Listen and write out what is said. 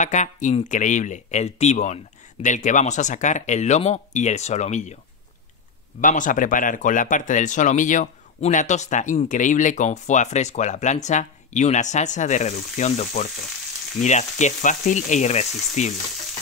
Vaca increíble, el T-bone, del que vamos a sacar el lomo y el solomillo. Vamos a preparar con la parte del solomillo una tosta increíble con foie fresco a la plancha y una salsa de reducción de oporto. Mirad qué fácil e irresistible.